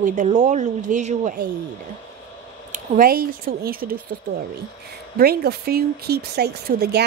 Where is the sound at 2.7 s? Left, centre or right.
Right.